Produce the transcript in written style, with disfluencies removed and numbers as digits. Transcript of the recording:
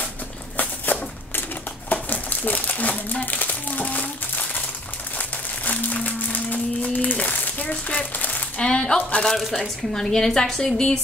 Let's see what's in the next one. It's hair strip. And oh, I thought it was the ice cream one again. It's actually these.